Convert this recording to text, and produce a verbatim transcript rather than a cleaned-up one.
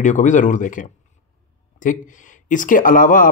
Video को भी ज़रूर देखें, ठीक। इसके अलावा।